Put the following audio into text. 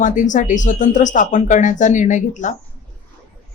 जमातींसाठी स्वतंत्र स्थापन करण्याचा निर्णय घेतला.